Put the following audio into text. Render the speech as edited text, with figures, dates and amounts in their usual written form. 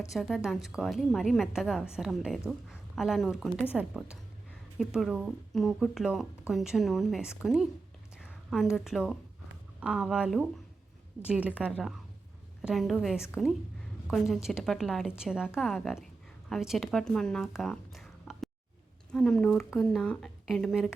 పచ్చగా దంచుకోవాలి, మరీ మెత్తగా అవసరం లేదు. అలా నూరుకుంటే సరిపోతుంది. ఇప్పుడు మూకుట్లో కొంచెం నూనె వేసుకుని అందుట్లో ఆవాలు, జీలకర్ర రెండు వేసుకుని కొంచెం చిటపటలాడించేదాకా ఆగాలి. అవి చిటపటమన్నాక మనం నూరుకున్న ఎండుమిరపకాయ.